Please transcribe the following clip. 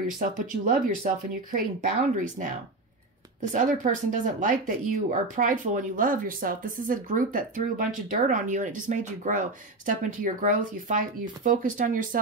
Yourself, but you love yourself and you're creating boundaries now. This other person doesn't like that you are prideful and you love yourself. This is a group that threw a bunch of dirt on you and it just made you grow. Step into your growth. You fight, you focused on yourself.